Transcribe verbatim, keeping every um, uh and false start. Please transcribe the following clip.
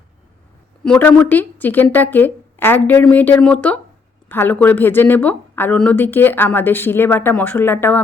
মোটামুটি চিকেনটাকে এক দেড় মিনিটের মতো ভালো করে ভেজে নেব। আর অন্যদিকে আমাদের শিলে বাটা মশলাটাও।